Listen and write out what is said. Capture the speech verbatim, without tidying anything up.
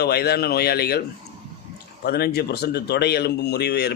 வயதான நோயாளிகள் பதினஞ்சு பர்சன்ட் தொடை எலும்பு முறிவு.